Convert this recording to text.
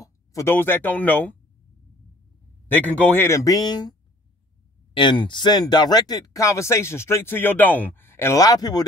For those that don't know, they can go ahead and beam and send directed conversation straight to your dome. And a lot of people,